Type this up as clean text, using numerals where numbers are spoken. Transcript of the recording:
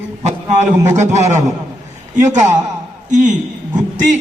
14 ముఖద్వారాలు. ఈ యొక్క ఈ గుత్తి.